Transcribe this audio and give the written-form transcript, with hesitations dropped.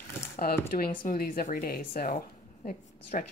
of doing smoothies every day, so it stretches.